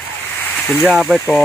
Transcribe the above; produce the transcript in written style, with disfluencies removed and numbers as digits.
กินหญ้าไปก่